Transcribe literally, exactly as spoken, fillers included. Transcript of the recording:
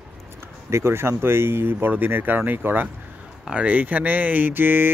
Decoration তো এই বড়দিনের কারণেই করা। আর এইখানে এই যে।